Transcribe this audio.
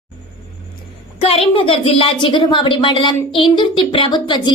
కరీంనగర్ జిల్లా చిగురుమామిడి మండలం ఇందుర్తి ప్రభుత్వ